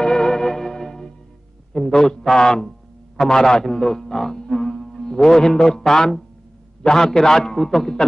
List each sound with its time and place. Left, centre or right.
0.0 s music: left
1.7 s a man's voice: centre
7.5 s a man's voice: centre